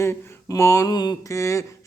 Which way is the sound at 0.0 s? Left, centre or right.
Left.